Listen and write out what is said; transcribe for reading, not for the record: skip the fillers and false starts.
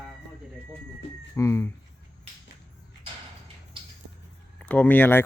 เราจะได้ความรู้ ก็มีอะไร